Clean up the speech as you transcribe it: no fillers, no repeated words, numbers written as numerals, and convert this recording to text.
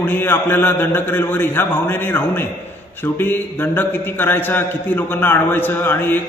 कोणी आपल्याला दंड करेल वगैरे ह्या भावनेने राहू नये. शेवटी दंड किती करायचा, किती लोकांना अडवायचं आणि एक.